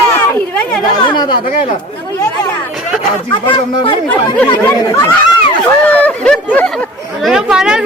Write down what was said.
झालं ना आता काय? अजिबात जमणार नाही पाणी. पाण्यात.